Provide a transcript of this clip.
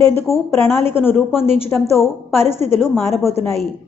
ప్రణాళికను రూపొందించడంతో పరిస్థితులు మారబోతున్నాయి.